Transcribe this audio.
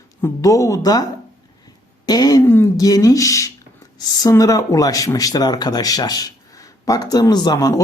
Doğuda en geniş sınıra ulaşmıştır arkadaşlar. Baktığımız zaman